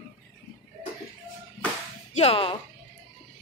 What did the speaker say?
Yeah.